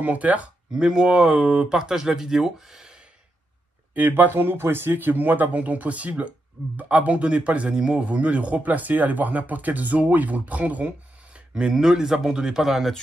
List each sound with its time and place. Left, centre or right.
0.0 s a man's voice: right
0.7 s speech: centre
3.9 s a man's voice: right
11.3 s speech: centre